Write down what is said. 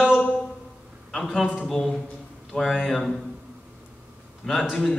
No, I'm comfortable with where I am. I'm not doing